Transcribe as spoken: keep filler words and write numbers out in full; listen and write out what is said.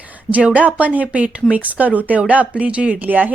जेवढं आपण हे पीठ मिक्स करू तेवढं आपली जी इडली आहे.